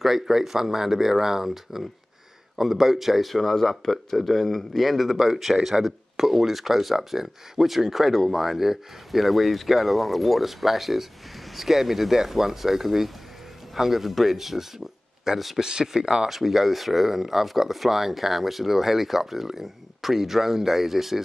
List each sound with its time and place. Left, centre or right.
0.0 s speech: centre
15.6 s speech: right
16.3 s speech: centre